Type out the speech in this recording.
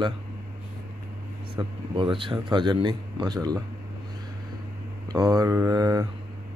सब बहुत अच्छा था जर्नी माशाअल्लाह। और।